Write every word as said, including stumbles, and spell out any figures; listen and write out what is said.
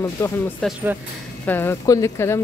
بتروح المستشفى، فكل الكلام.